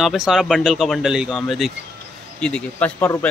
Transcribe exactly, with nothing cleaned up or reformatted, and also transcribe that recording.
यहाँ पे सारा बंडल का बंडल ही काम है। देखिए ये देखिए पचपन रुपये।